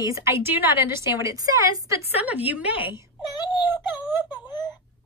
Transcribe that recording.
I do not understand what it says, but some of you may.